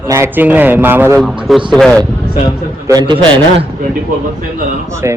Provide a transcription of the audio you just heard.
Matching नाही, मामाचा दुसरं आहे. 25 ना? 24 पण सेम झाला ना. सेम.